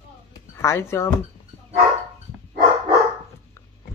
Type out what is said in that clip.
Hej Tom.